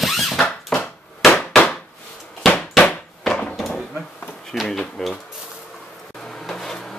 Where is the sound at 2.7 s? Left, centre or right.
Centre.